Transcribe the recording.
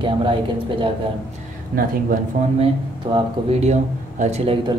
Camera icons पे जाकर nothing one phone में। तो आपको वीडियो अच्छी लगी तो।